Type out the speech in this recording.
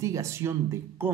Investigación de